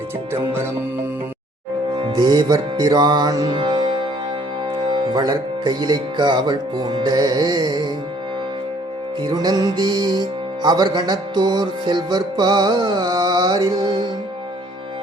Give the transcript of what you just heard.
சிற்றம்பலம். தேவர் பிரான் வளர்க்கயிலைக் காவல் பூண்ட திருநந்தி அவர் கணத்தோர் செல்வர் பாரில்.